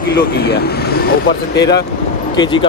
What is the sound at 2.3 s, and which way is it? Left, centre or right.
Speech, centre.